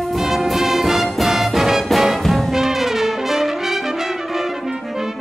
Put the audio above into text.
(no speech)